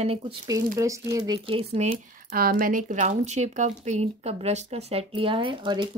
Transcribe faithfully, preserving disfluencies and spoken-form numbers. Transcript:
मैंने कुछ paint brush लिए, देखिए इसमें आ, मैंने एक राउंड शेप का पेंट का ब्रश का सेट लिया है और एक।